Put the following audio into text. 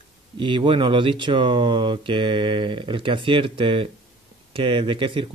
Y bueno, lo dicho, que el que acierte que de qué circuito.